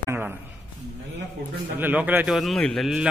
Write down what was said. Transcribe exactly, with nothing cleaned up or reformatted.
ഞങ്ങളാണ്. അല്ല, ലോക്കലായിട്ട് ഒന്നുമില്ല, എല്ലാം.